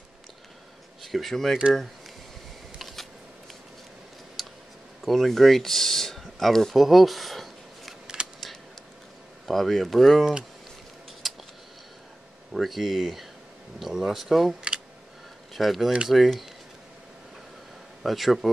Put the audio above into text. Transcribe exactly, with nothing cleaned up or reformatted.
Skip Schumaker, Golden Greats, Albert Pujols, Bobby Abreu, Ricky Nolasco, Chad Billingsley, a triple.